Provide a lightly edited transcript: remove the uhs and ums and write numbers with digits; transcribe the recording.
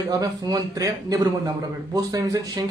آو مےٚ فون ترٛےٚ نیٚبرِمو نمبرو پٮ۪ٹھ۔ بہٕ اوسُس تَمہِ وِزِ شۄنٛگِتھ۔